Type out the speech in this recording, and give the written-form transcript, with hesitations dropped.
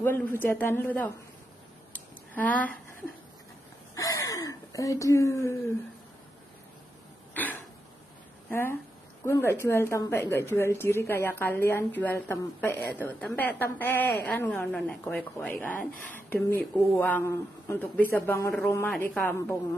Gue lu hujatan lu tau. Hah? Aduh. Hah? Gue nggak jual tempe, nggak jual diri kayak kalian jual tempe itu. Tempe, tempe kan ngono nek kowe-kowe kan demi uang untuk bisa bangun rumah di kampung.